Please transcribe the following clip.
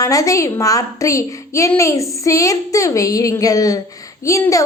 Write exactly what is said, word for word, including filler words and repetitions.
மனதை மாற்றி என்னை சேர்த்து வையுங்கள். இந்த.